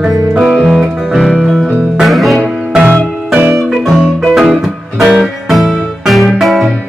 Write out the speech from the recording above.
(no speech)